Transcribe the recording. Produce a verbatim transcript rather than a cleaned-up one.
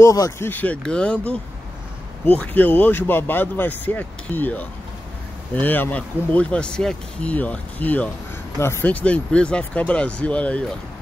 Povo aqui chegando, porque hoje o babado vai ser aqui, ó. É, a macumba hoje vai ser aqui, ó, aqui, ó. Na frente da empresa África Brasil, olha aí, ó.